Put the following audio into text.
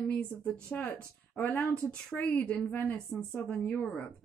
Enemies of the church are allowed to trade in Venice and southern Europe.